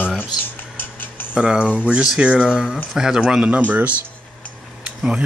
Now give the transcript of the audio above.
Apps. But we're just here to, if I had to run the numbers. Oh, here.